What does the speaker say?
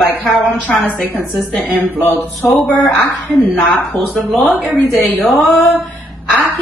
Like how I'm trying to stay consistent in Vlogtober, I cannot post a vlog every day, y'all. I